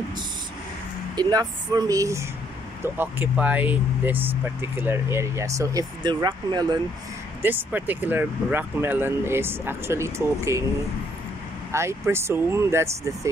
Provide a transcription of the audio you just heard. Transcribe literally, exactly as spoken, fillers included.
Enough for me to occupy this particular area. So if the rockmelon, this particular rockmelon is actually talking, I presume that's the thing.